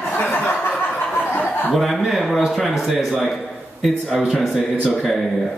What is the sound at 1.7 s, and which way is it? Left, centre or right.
A man's voice, centre.